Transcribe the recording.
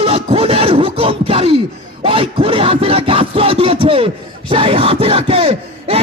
খুনের হুকুমকারী ওই খুনি হাসিনাকে আশ্রয় দিয়েছে, সেই হাসিনাকে।